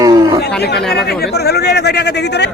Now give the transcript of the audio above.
কানে কানে আমাকে বলেন। দেখি।